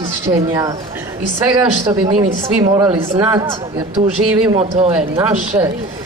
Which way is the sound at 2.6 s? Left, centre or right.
Centre.